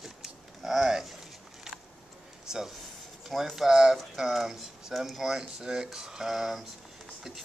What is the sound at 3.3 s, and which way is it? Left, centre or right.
Speech, centre.